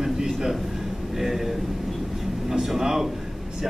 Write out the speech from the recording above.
Instrumentista nacional.